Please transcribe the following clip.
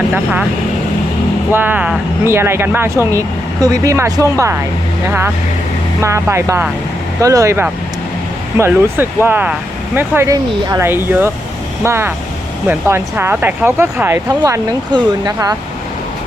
นะคะ ว่ามีอะไรกันบ้างช่วงนี้ คือบีบี้มาช่วงบ่ายนะคะ มาบ่ายๆก็เลยแบบ เหมือนรู้สึกว่าไม่ค่อยได้มีอะไรเยอะมากเหมือนตอนเช้า แต่เขาก็ขายทั้งวันทั้งคืนนะคะ